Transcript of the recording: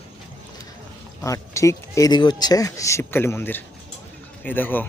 আর ঠিক এইদিকে হচ্ছে শিবকালী মন্দির। এই দেখো।